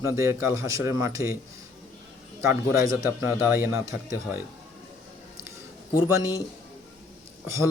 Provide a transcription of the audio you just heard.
আপনাদের কাল হাসরের মাঠে কাঠগোড়ায় যাতে আপনারা দাঁড়াইয়ে না থাকতে হয়। কুরবানি।